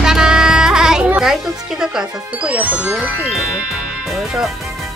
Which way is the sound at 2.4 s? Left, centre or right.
Right.